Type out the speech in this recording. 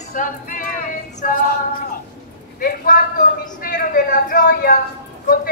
Salvezza. Nel quarto mistero della gioia.